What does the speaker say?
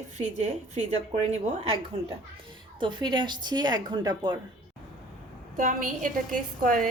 ফ্রিজে freeze up করে নিব 1 ঘন্টা। তো ফিরে আসছি 1 ঘন্টা পর। তো আমি এটাকে স্কোয়ারে।